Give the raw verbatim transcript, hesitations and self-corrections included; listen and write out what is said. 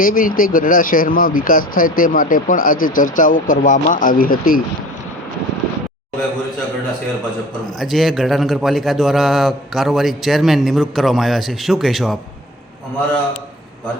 કેવી રીતે ગઢડા શહેરમાં વિકાસ થાય તે માટે પણ આજે ચર્ચાઓ કરવામાં આવી હતી. ગોરીચા, ગઢડા શહેર ભાજપ પ્રમુખ. આજે ગઢડા નગરપાલિકા દ્વારા કારોબારી ચેરમેન નિમણૂક કરવામાં આવ્યા છે, શું કહેશો આપ? અમારા ભારતીય